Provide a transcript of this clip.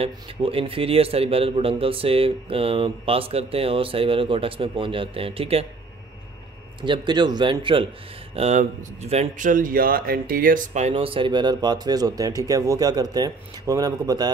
वो inferior cerebellar peduncle से पास करते हैं और सेरिबेलर कॉर्टेक्स में पहुंच जाते हैं, ठीक है। जबकि जो वेंट्रल या एंटीरियर स्पाइनो सेरिबेलर पाथवेज होते हैं, ठीक है, वो क्या करते हैं, वो मैंने आपको बताया।